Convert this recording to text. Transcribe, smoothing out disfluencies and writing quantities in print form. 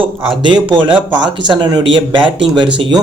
அதே போல் பாகிஸ்தான் அணியுடைய பேட்டிங் வரிசையும்.